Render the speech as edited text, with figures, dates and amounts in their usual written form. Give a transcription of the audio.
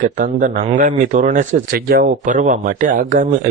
કે તદ્દન હંગામી ધોરણે છે. જગ્યાઓ ભરવા માટે આગામી.